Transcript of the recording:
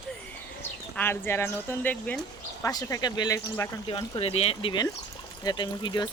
আর যারা নতুন দেখবেন, পাশে থাকা বেল আইকন বাটনটি অন করে দিয়ে দিবেন, যাতে আমি ভিডিও।